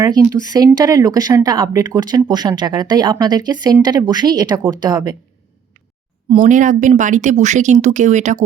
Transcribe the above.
কিন্তু সেন্টারের লোকেশানটা আপডেট করছেন পোষণ ট্র্যাকারে, তাই আপনাদেরকে সেন্টারে বসেই এটা করতে হবে। মনে রাখবেন, বাড়িতে বসে কিন্তু কেউ এটা